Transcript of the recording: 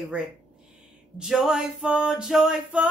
Joyful, joyful.